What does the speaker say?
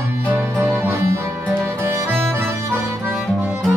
(no speech)